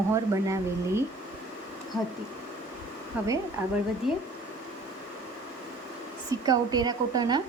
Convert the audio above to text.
મહોર બનાવેલી હતી. હવે આગળ વધીએ. સિક્કાઓ ટેરાકોટાના.